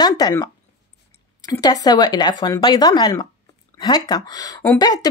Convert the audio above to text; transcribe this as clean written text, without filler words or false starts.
نتاع الماء، نتاع السوائل عفوا، البيضة مع الماء هكا. ومن بعد.